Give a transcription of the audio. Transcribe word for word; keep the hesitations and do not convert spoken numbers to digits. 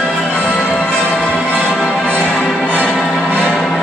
(no speech)